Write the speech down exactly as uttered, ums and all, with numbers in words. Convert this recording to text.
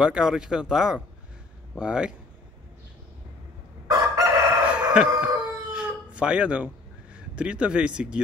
Agora que é a hora de cantar, ó. Vai. Faia não. trinta vezes seguida.